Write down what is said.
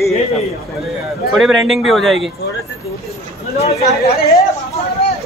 थोड़ी ब्रांडिंग भी हो जाएगी।